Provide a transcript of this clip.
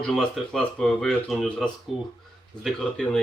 Майстер-клас по виготовленню зразку з декоративної.